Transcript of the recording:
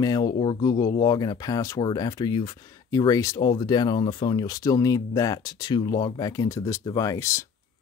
Or Google login a password after you've erased all the data on the phone. You'll still need that to log back into this device.